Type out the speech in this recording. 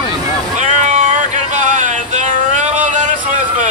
They're working behind the Rebel Dennis Wisman.